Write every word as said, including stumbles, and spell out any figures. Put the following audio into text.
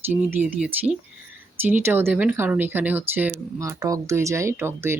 চিনি দিয়ে দিয়েছি। চিনিটাও দেবেন, কারণ এখানে হচ্ছে টক দই যায়, টক দইয়ের।